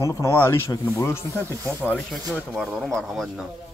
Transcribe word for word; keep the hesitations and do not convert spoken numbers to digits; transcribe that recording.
Телефонотон ма алиш мекунем, болои шутун телефонотон алиш мекунем, метон, бародаро, марҳамат, ина.